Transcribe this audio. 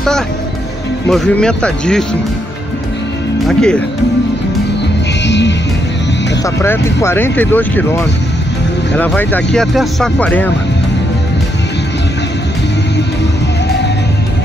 Tá movimentadíssimo. Aqui. Essa praia tem 42 quilômetros. Ela vai daqui até Saquarema.